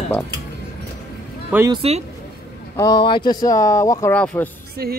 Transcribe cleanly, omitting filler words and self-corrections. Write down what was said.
Where you sit? Oh, I just walk around first. See.